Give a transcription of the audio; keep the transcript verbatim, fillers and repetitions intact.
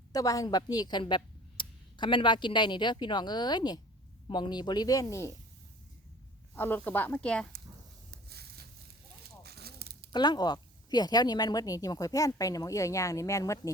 แต่ว่าแห่งแบบนี้คันแบบ คันแม่นว่ากินได้นี่เด้อพี่น้องเอ้ยนี่หมองนี่บริเวณนี่ เอารถกระบะมาแก กำลังออกเพียแถวนี้แม่นหมดนี่ที่มันข่อยแพนไปเนี่ยหมองเอื้อย่างนี่แม่นหมดนี่